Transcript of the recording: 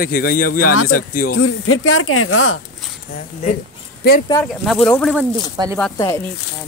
दिखेगा ये अभी आ नहीं सकती हो। फिर प्यार क्या है? फिर प्यार मैं बुलाऊं अपनी बंदी को, पहली बात तो है नहीं।